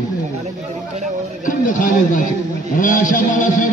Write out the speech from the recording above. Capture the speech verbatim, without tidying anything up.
کوم د خالد باچا راشه.